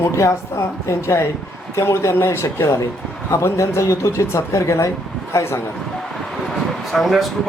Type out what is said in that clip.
मोठी आस्था त्यांची आहे, त्यामुळे त्यांना हे शक्य झाले. आपण त्यांचा यथोचित सत्कार केला आहे, काय सांगा? सांगण्यास खूप.